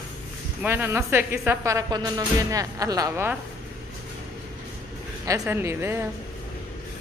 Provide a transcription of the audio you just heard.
Bueno, no sé, quizás para cuando uno viene a lavar. Esa es la idea.